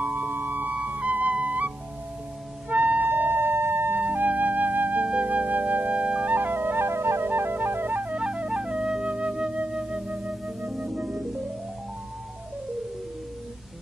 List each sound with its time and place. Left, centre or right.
0.0 s music: right
0.7 s music: right
2.7 s music: right
3.1 s siren: right
4.0 s music: right
6.3 s flute: right
8.2 s flute: right
9.7 s music: centre
10.4 s music: centre